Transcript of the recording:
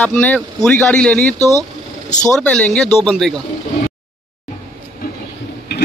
आपने पूरी गाड़ी लेनी है तो 100 रुपये लेंगे दो बंदे का।